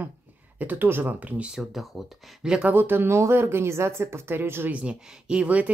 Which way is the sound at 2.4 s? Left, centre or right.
Centre.